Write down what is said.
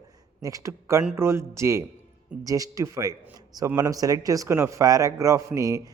Next control J, justify. So మనం select చేసుకున్న పారాగ్రాఫ్ని.